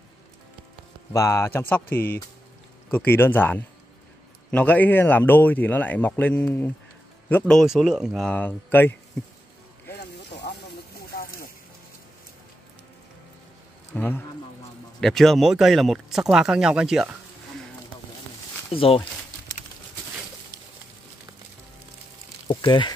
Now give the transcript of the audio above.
Và chăm sóc thì cực kỳ đơn giản. Nó gãy làm đôi thì nó lại mọc lên gấp đôi số lượng cây. Đây là mình có tổ ong đâu, nó bu tao không được. Đó. Đẹp chưa? Mỗi cây là một sắc hoa khác nhau các anh chị ạ. Rồi. Ok.